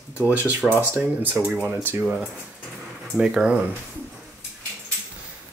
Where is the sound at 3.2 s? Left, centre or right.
Centre.